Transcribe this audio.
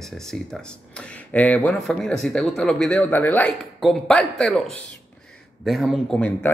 Necesitas. Bueno, familia, si te gustan los videos, dale like, compártelos. Déjame un comentario.